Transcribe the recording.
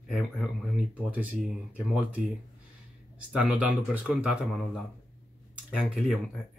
È un'ipotesi che molti stanno dando per scontata, ma non la... E anche lì è